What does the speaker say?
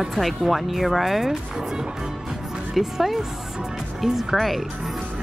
It's like €1. This place is great.